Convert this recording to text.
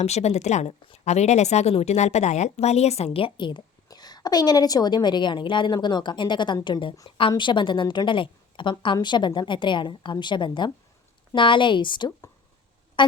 അംശബന്ധത്തിലാണ്. അവയുടെ ലസാഗു 140 ആയാൽ വലിയ സംഖ്യ ഏത്? അപ്പോൾ ഇങ്ങനൊരു ചോദ്യം വരികയാണെങ്കിൽ ആദ്യം നമുക്ക് നോക്കാം എന്തൊക്കെ തന്നിട്ടുണ്ട്. അംശബന്ധം തന്നിട്ടുണ്ടല്ലേ. അപ്പം അംശബന്ധം എത്രയാണ്? അംശബന്ധം 4:5.